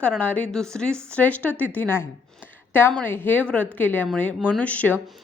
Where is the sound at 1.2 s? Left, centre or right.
Left.